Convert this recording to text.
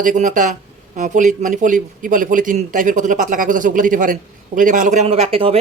যে কোনো একটা পলি, মানে পলি কী বলে, পলিথিন টাইপের কতগুলো পাতলা কাগজ আছে, ওগুলো দিতে পারেন। ওগুলো দিয়ে ভালো করে এমনভাবে আটকাতে হবে।